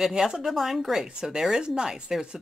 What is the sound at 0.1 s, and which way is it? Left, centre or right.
Speech, centre.